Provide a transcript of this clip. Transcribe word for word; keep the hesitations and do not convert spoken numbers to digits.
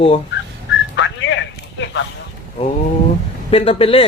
ฝันเนี่ยฝัน โอ้เป็นแต่เป็นเลข